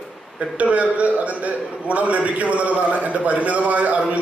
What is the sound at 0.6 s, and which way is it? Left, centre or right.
A man's voice, right.